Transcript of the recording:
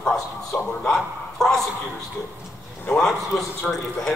Prosecute someone or not, prosecutors do. And when I was U.S. Attorney, if the head